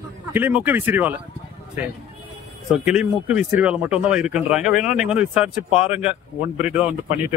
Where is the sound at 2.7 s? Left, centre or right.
Centre.